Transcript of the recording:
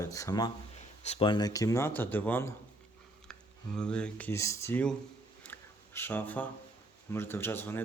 Сама спальна кімната, диван, великий стіл, шафа. Можете вже дзвонити.